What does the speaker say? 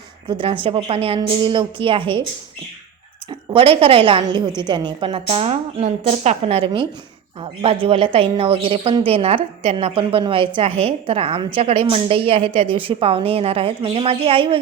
रुद्रांशच्या पप्पाने आणलेली लौकी आहे, वडे करायला आणली होती त्याने, पण आता नंतर कापणार मी. बाजूवाल्या ताईंना वगैरे पण देणार, त्यांना पण बनवायचं आहे. तर आमच्याकडे मंडई आहे, त्या दिवशी पाहुणे येणार आहेत, म्हणजे माझी आई.